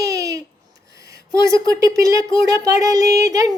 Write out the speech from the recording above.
Pose కొట్టి పిల్ల కూడా పడలేదంటే.